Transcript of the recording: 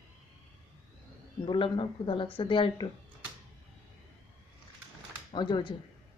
বললাম না ক্ষুধা লাগছে, দে আর একটু। ওই যে ওই যে।